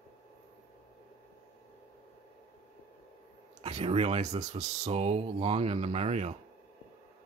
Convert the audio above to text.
I didn't realize this was so long on the Mario.